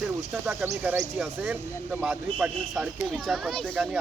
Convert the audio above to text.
उष्णता कमी करायची असेल तर माधवी पाटील सारखे विचार प्रत्येकाने.